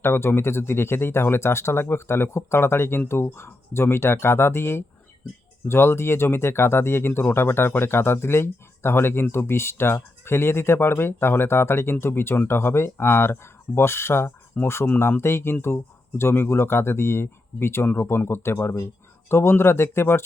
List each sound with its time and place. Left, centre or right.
0.0 s speech: left
14.8 s speech: left